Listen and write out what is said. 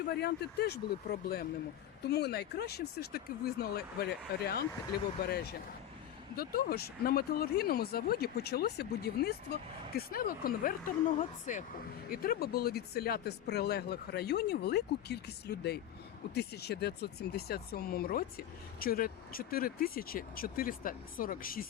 Варіанти теж були проблемними, тому найкращим все ж таки визнали варіант лівобережжя. До того ж, на металургійному заводі почалося будівництво киснево-конверторного цеху, і треба було відселяти з прилеглих районів велику кількість людей. У 1977 році 4446